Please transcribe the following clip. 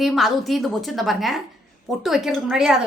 அதுவும் தீர்ந்து போச்சு. இந்த பாருங்கள், பொட்டு வைக்கிறதுக்கு முன்னாடியே அது.